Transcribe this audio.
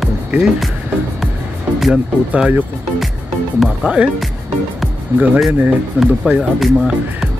Okay. Yan po tayo kumakain. Hanggang ngayon eh, nandun pa yung ating mga